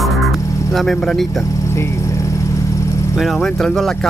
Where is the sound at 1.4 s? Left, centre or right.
Left.